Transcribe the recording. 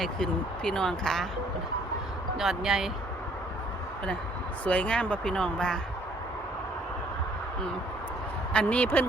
ขึ้นพี่น้องค่ะ ยอดใหญ่ นะสวยงามบ่พี่น้องว่า อันนี้เพิ่น